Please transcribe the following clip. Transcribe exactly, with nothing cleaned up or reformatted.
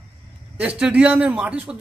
স্টেডিয়ামের মাটি সহ্য।